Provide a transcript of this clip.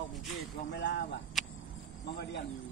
โอเค ช่วงเวลาว่ะ มันก็เลี้ยงอยู่